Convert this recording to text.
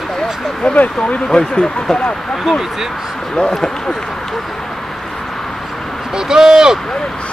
חבר'ה, תורידו את זה. לא. ספרטק!